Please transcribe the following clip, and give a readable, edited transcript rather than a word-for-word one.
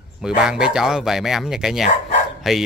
13 bé chó về máy ấm nha cả nhà. Thì.